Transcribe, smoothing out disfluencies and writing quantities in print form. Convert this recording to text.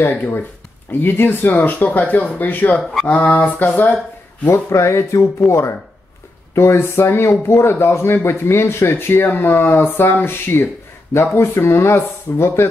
Вытягивать. Единственное, что хотелось бы еще сказать, вот про эти упоры. То есть сами упоры должны быть меньше, чем сам щит. Допустим, у нас вот